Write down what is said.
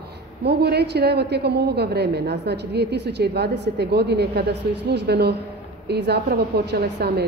Mogu reći da evo tijekom ovoga vremena, znači 2020. godine, kada su i službeno i zapravo počele same